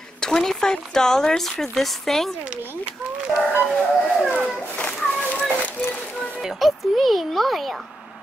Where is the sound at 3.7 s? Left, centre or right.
Centre.